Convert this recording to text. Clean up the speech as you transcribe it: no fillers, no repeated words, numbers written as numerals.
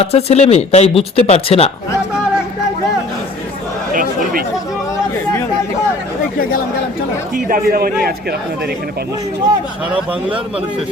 বাচ্চা ছেলে মেয়ে, তাই বুঝতে পারছে না। বলবি কি দাবি দাওয়া নিয়ে আজকে আপনাদের এখানে কর্মসূচি? সারা বাংলার মানুষের।